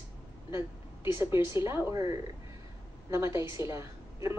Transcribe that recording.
Nag-disappear sila or namatay sila?